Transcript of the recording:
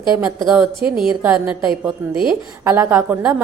మెత్తగా వచ్చి నీరు కారినట్టు అయిపోతుంది. అలా కాకుండా.